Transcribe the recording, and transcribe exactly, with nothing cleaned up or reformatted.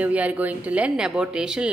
We are going to learn about rational.